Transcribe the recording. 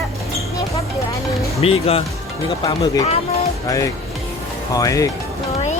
นี่ครับเหลืออันนี้ มีอีกเหรอนี่ก็ปลาหมึกอีก ปลาหมึก อะไรอีกหอยอีก หอย